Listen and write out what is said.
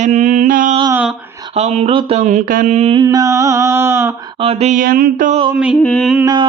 వెన్నా అమృతం కన్నా అది ఎంతో మిన్నా.